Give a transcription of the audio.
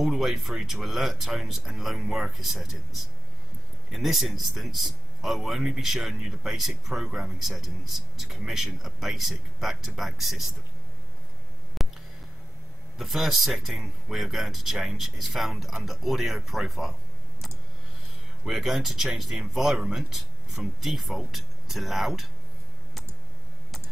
All the way through to alert tones and lone worker settings. In this instance, I will only be showing you the basic programming settings to commission a basic back-to-back system. The first setting we are going to change is found under Audio Profile. We are going to change the environment from default to loud.